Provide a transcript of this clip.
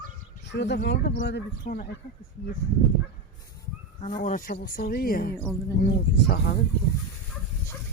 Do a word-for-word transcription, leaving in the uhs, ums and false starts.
Şurada kaldı, burada bir sonra ekek şu yeşil. Hani orası çabuk soruyor ya. İyi, olur. Onun için sakalır ki.